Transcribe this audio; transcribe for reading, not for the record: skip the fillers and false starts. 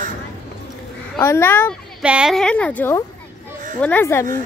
और ना पैर है ना जो, वो ना ज़मीन।